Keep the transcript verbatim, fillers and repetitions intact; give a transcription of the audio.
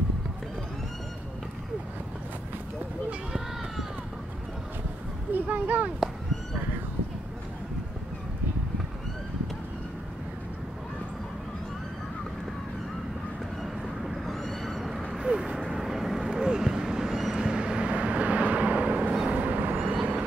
Keep on going.